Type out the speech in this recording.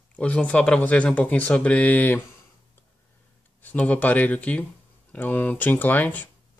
Hoje vamos falar para vocês um pouquinho sobre esse novo aparelho aqui. É um Thin Client.